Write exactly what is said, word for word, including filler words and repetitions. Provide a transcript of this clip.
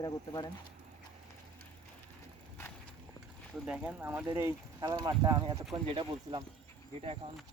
করতে পারেন। তো দেখেন আমাদের এই খেলার মাঠটা, আমি এতক্ষণ যেটা বলছিলাম, যেটা এখন।